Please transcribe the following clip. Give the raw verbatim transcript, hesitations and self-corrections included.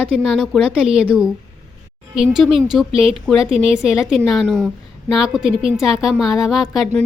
తిన్నానో కూడా తెలియదు. ఇంచుమించు ప్లేట్ కూడా తినేసేలా తిన్నాను. నాకు తినిపించాక మాధవ అక్కడి నుండి.